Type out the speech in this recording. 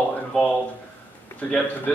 Involved to get to this.